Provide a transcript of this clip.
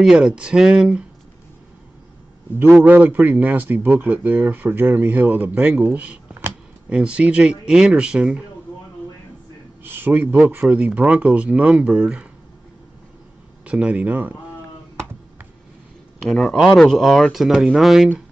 Out of 10. Dual relic, pretty nasty booklet there for Jeremy Hill of the Bengals. And CJ Anderson, sweet book for the Broncos, numbered to 99. And our autos are to 99.